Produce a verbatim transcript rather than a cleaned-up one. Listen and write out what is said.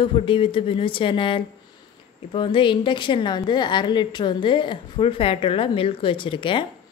Foodie with Binu channel. இப்போ வந்து இண்டக்ஷனில் வந்து அரை லிட்ரு வந்து ஃபுல் ஃபேட்டுள்ள மில்க் வச்சுருக்கேன்.